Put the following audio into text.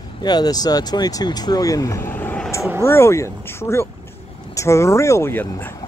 Yeah, this 22 trillion, trillion, trillion.